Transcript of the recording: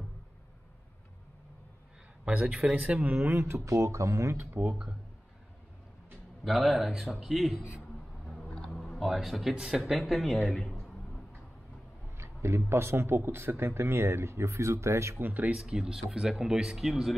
Mas a diferença é muito pouca, muito pouca. Galera, isso aqui, ó, isso aqui é de 70 ml. Ele passou um pouco de 70 ml. Eu fiz o teste com 3 kg. Se eu fizer com 2 kg, ele